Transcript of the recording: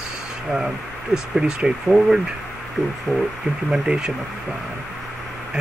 It's pretty straightforward for implementation of.